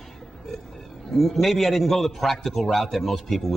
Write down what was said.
Maybe I didn't go the practical route that most people would.